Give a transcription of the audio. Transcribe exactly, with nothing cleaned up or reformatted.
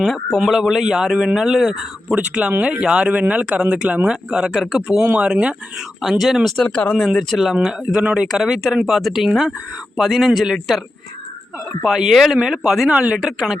பொம்பளை புள்ள யார் வேணாலும் பிடிச்சிக்கலாமுங்க. யார் வேணாலும் கறந்துக்கலாமுங்க. கறக்கறக்கு பூ மாறுங்க. அஞ்சே நிமிஷத்தில் கறந்து எந்திரிச்சிடலாமுங்க. இதனுடைய கறவைத்திறன் பார்த்துட்டிங்கன்னா பதினஞ்சு லிட்டர், ப ஏழு மேலே பதினாலு லிட்டர் கணக்கு.